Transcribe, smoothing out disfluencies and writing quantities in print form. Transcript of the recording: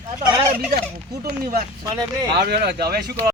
આ તો અમારા બીજા કુટુંબની વાત છે. પણ એમ નહીં. સારું હેડો, હવે શું કરવા?